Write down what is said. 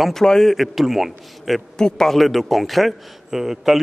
Employés et tout le monde. Et pour parler de concret,